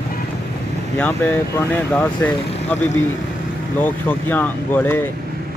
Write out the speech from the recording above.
यहाँ पे पुराने अंदाज से अभी भी लोग शौकिया घोड़े।